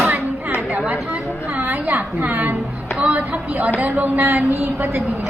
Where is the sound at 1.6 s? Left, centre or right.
Right.